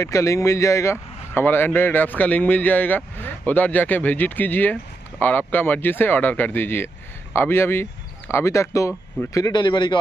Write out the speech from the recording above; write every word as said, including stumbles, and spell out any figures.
का लिंक मिल जाएगा, हमारा एंड्रॉयड ऐप्स का लिंक मिल जाएगा, उधर जाके विजिट कीजिए और आपका मर्जी से ऑर्डर कर दीजिए। अभी अभी अभी तक तो फ्री डिलीवरी का।